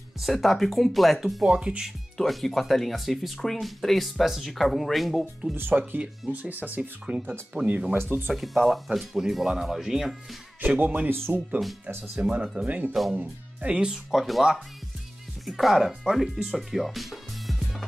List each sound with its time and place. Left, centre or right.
0.2 s speech: centre
2.1 s speech: centre
5.6 s speech: right
7.9 s speech: right
8.3 s speech: centre
10.6 s speech: right
12.2 s speech: right
14.1 s speech: centre